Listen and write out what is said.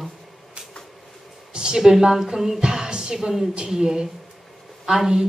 씹을 만큼 다 씹은 뒤에 아니.